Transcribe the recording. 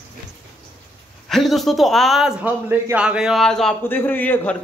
Hello दोस्तों, तो आज हम लेके आ गए हैं, आज आपको देख रहे हो ये घर।